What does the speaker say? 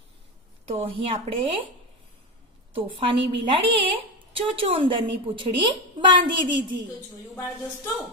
તો અહીં આપણે તોફાની બિલાડીએ ચૂચુ ઉંદરની પૂંછડી બાંધી દીધી. તો જોયું બાળ દોસ્તો?